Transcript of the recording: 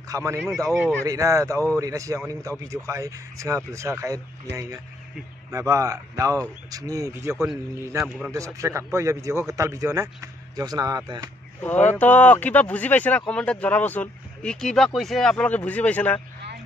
Ka·maniming da·o re·na siangoni da·o video ka·e chinga pilsa ka·e niaenga. Maiba da·o chingni video-ko nina amgiparangde subscribe ka·atbo ia video-ko gital video na. Josna ate. অ, তো কিবা বুজি পাইছে না কমেণ্টত জনাবচোন। ই কিবা কৈছে আপোনালোকে বুজি পাইছে না?